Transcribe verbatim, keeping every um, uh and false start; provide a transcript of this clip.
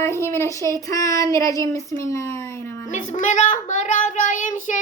Mineşşeytanirracim. Bismillahirrahmanirrahim. Bismillahirrahmanirrahim.